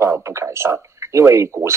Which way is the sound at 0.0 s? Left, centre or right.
Right.